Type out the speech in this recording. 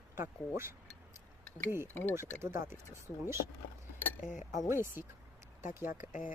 Також ви можете додати в цю суміш алоє сік, так як